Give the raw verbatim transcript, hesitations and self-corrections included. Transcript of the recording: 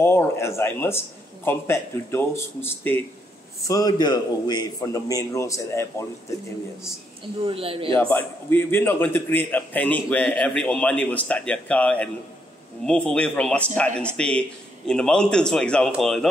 Or Alzheimer's compared to those who stayed further away from the main roads and air polluted areas. In rural areas. Yeah, but we, we're not going to create a panic where every Omani will start their car and move away from Muscat and stay in the mountains, for example. You know?